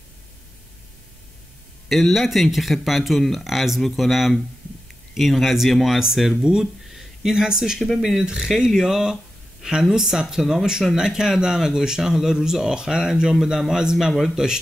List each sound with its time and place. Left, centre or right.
1.9 s speech: centre
6.6 s a sound: centre
7.4 s speech: centre